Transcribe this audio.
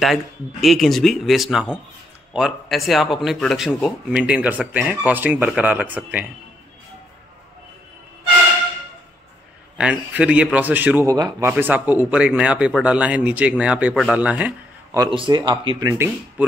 Tag 1 inch भी waste ना हो। और ऐसे आप अपने प्रोडक्शन को मेंटेन कर सकते हैं, कॉस्टिंग बरकरार रख सकते हैं। एंड फिर ये प्रोसेस शुरू होगा, वापस आपको ऊपर एक नया पेपर डालना है, नीचे एक नया पेपर डालना है और उससे आपकी प्रिंटिंग पूरा।